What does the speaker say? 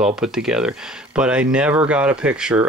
All put together. But I never got a picture.